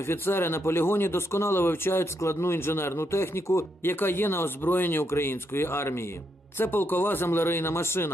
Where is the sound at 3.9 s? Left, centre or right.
Left.